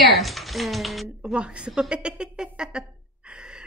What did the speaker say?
And walks away.